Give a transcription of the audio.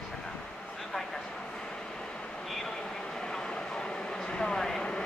車が通過いたします。黄色い点字ブロックの内側へ。